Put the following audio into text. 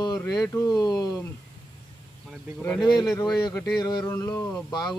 Rate 2021-22లో బాగా.